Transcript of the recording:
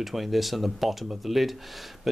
Between this and the bottom of the lid, but